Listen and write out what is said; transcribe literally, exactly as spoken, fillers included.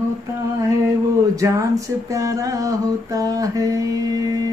होता है वो जान से प्यारा होता है।